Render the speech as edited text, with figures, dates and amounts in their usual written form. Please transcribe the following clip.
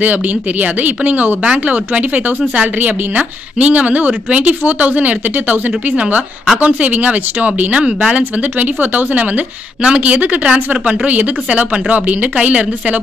அப்படின்னு தெரியாது. இப்போ நீங்கள் ஒரு பேங்க்ல ஒரு 25,000 சேலரி அப்படின்னா நீங்கள் வந்து ஒரு 24,000 எடுத்துட்டு 1000 ருபீஸ் நம்ம அக்கௌண்ட் சேவிங்காக வச்சிட்டோம் அப்படின்னா பேலன்ஸ் வந்து 24,000 வந்து நமக்கு எதுக்கு ட்ரான்ஸ்ஃபர் பண்ணுறோம், எதுக்கு செலவு பண்ணுறோம் அப்படின்னு கையில இருந்து செலவு.